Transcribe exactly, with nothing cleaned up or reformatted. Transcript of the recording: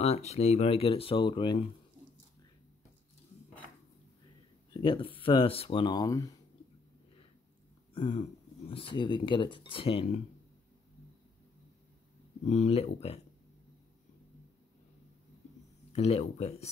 Actually very good at soldering. So get the first one on. Um, let's see if we can get it to tin. A little bit. A little bit.